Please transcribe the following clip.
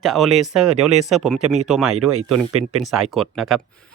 จะเอาเลเซอร์เดี๋ยวเลเซอร์ผมจะมีตัวใหม่ด้วยอีกตัวหนึ่งเป็นสายกดนะครับ